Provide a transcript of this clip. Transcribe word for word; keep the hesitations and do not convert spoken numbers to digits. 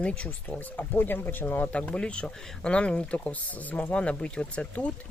Не чувствувалось. А потім починала так боліти, що вона мені тільки змогла набити оце тут.